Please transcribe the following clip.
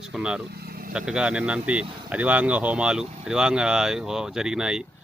చేసుకున్నారు. చక్కగా నిన్నంతి అదివాంగ హోమాలు అదివాంగ జరిగినాయి.